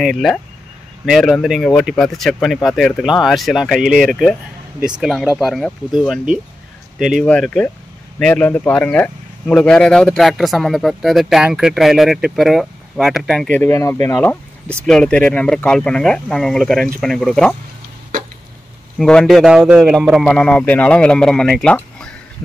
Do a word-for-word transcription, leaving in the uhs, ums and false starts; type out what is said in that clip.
இல்லை. நேரில் வந்து நீங்கள் ஓட்டி பார்த்து செக் பண்ணி பார்த்து எடுத்துக்கலாம். ஆர்சியெல்லாம் கையிலே இருக்குது. டிஸ்கெல்லாம் கூட பாருங்கள், புது வண்டி தெளிவாக இருக்குது. நேரில் வந்து பாருங்கள். உங்களுக்கு வேறு ஏதாவது டிராக்டர் சம்மந்தப்பட்டது டேங்க்கு, trailer, tipper, water tank எது வேணும் அப்படின்னாலும் டிஸ்பிளேவில் தெரியிற நம்பருக்கு கால் பண்ணுங்கள். நாங்கள் உங்களுக்கு அரேஞ்ச் பண்ணி கொடுக்குறோம். உங்கள் வண்டி ஏதாவது விளம்பரம் பண்ணணும் அப்படின்னாலும் விளம்பரம் பண்ணிக்கலாம்.